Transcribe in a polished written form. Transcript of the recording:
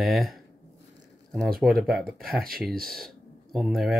There, and I was worried about the patches on their.